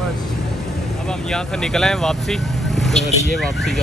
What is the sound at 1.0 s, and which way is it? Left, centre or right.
Vehicle, centre.